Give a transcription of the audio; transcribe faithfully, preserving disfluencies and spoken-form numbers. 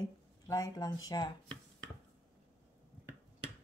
Light lang siya.